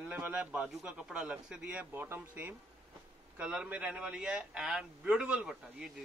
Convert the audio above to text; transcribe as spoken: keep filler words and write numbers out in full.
मिलने वाला है। बाजू का कपड़ा अलग से दिया है, bottom same colour में रहने वाली है एंड ब्यूटीफुल दुपट्टा। ये।